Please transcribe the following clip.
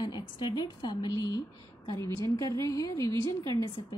And extended family का revision कर रहे हैं। रिवीजन करने से पहले।